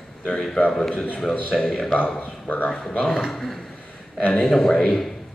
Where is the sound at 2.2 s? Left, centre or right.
Left.